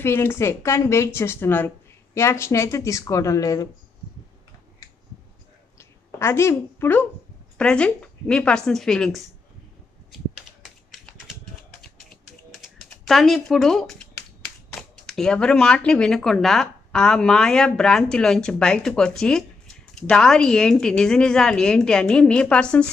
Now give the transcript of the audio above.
ఫీలింగ్సే, కానీ వెయిట్ చేస్తున్నారు, యాక్షన్ అయితే తీసుకోవడం లేదు. అది ఇప్పుడు ప్రజెంట్ మీ పర్సన్స్ ఫీలింగ్స్. తను ఇప్పుడు ఎవరి మాటలు వినకుండా ఆ మాయా భ్రాంతిలోంచి బయటకు వచ్చి దారి ఏంటి, నిజ నిజాలు ఏంటి అని మీ పర్సన్స్.